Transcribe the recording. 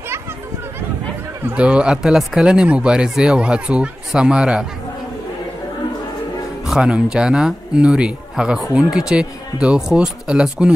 د 18 کلنې مبارزې او هڅو ثمره. خانم جانه نوري، هغه ښوونکې چې د خوست لسګونو.